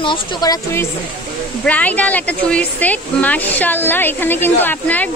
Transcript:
নষ্ট করা চুড়ির ব্রাইডাল একটা চুড়ির সেট, মাশাআল্লাহ। এখানে কিন্তু আপনার